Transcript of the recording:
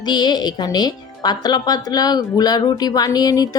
দিয়ে এখানে পাতলা পাতলা গুলা রুটি বানিয়ে নিতে।